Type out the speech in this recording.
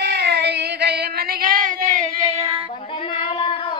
ಈಗ ಈ ಮನೆಗೆ ಜಯ ಜಯ. ಬಂದನಾಲರು.